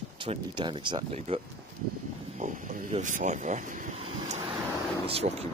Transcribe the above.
20 down exactly, but oh, I'm going to go 5 up in this rocky.